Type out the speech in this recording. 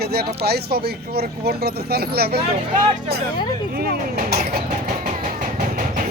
যে একটা প্রাইস পাবে একটু পরে কুপন লেভেল।